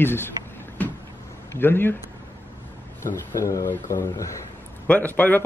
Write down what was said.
Jesus. You done here? I'm spinning the right corner. What? A spider web?